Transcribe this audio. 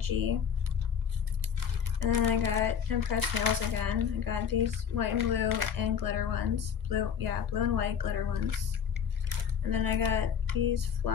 G. And then I got Impress Nails again. I got these white and blue and glitter ones. Blue and white glitter ones. And then I got these